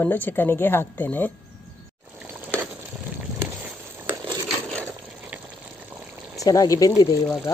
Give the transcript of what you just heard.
ಚಿಕನಿಗೆ ಹಾಕ್ತೇನೆ. ಚೆನ್ನಾಗಿ ಬೆಂದಿದೆ ಇವಾಗ.